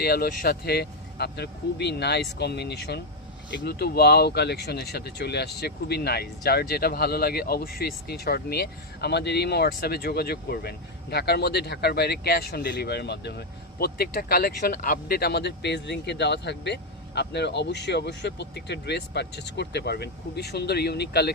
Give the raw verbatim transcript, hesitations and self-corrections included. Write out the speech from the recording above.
ইয়েলোর সাথে আপনার খুবই নাইস কম্বিনেশন। এগুলো তো ওয়াও কালেকশনের সাথে চলে আসছে, খুবই নাইস। যার যেটা ভালো লাগে অবশ্যই স্ক্রিনশট নিয়ে আমাদের ইমো হোয়াটসঅ্যাপে যোগাযোগ করবেন। ঢাকার মধ্যে, ঢাকার বাইরে ক্যাশ অন ডেলিভারির মাধ্যমে। প্রত্যেকটা কালেকশন আপডেট আমাদের পেজ লিঙ্কে দেওয়া থাকবে, আপনারা অবশ্যই অবশ্যই প্রত্যেকটা ড্রেস পারচেজ করতে পারবেন। খুবই সুন্দর ইউনিক কালেকশন।